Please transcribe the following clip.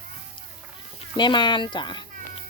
แม่มานจ้ะ